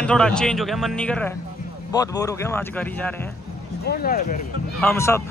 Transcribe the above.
थोड़ा चेंज हो गया, मन नहीं कर रहा है, बहुत बोर हो गया हम आज घर ही जा रहे हैं हम सब।